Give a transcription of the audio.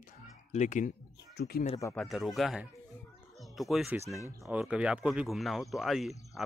लेकिन चूँकि मेरे पापा दरोगा हैं तो कोई फ़ीस नहीं। और कभी आपको भी घूमना हो तो आइए।